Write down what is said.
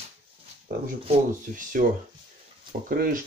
Там же полностью все. Покрышки.